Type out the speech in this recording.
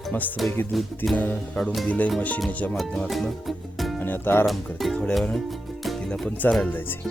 मस्तपैकी दूध तिनं काढून दिलंय मशीनीच्या माध्यमातून आणि आता आराम करते. थोड्या वेळानं तिला पण चरायला जायचं.